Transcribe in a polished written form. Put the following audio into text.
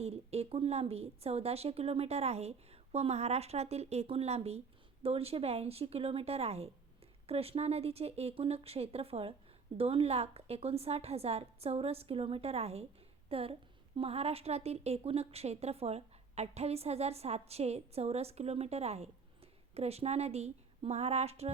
एकूण लांबी 1400 किलोमीटर आहे व महाराष्ट्रातील एकूण लांबी 282 किलोमीटर आहे. कृष्णा नदीचे एकूण क्षेत्रफळ 2,59,000 चौरस किलोमीटर आहे, तर महाराष्ट्रातील एकूण क्षेत्रफळ 28,700 चौरस किलोमीटर आहे. कृष्णा नदी महाराष्ट्र.